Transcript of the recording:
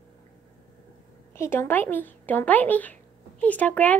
Hey, don't bite me. Don't bite me. Hey, stop grabbing.